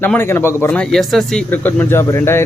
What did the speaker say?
நம்ம இன்னைக்கு என்ன பார்க்க போறோம்னா, SSC recruitment job.